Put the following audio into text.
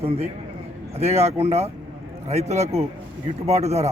ఉంది. అదే కాకుండా రైతులకు గిట్టుబాటు ధర.